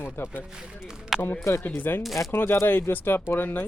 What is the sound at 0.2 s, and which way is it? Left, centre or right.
Speech, left.